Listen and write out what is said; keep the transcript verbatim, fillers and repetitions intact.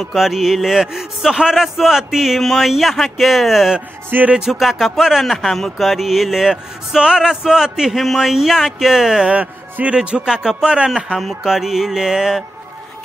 करीले। सरस्वती मैया के सिर झुका के प्रणाम करीले। सरस्वती मैया के सिर झुका के प्रणाम करीले।